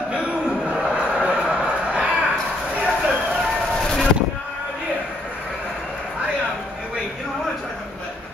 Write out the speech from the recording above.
Dude. Ah, see, that's a $1 million idea. Hey, wait, you know, I want to try something, but.